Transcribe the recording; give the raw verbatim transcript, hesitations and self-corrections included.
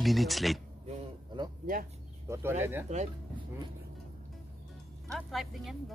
Minutes later. Yung ano? Yeah. Tuwalya niya? Tripe. Hmm? Ah, tripe din yan.